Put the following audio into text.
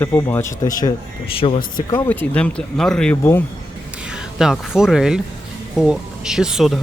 Побачити ще, що вас цікавить, йдемте на рибу. Так, форель по 600.